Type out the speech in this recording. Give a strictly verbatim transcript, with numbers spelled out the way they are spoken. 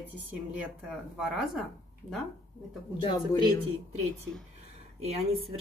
Эти семь лет два раза, да? Это получается Да, были. третий, третий. И они совершенно